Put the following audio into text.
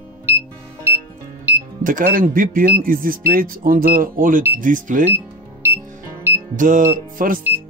The current BPM is displayed on the OLED display. The first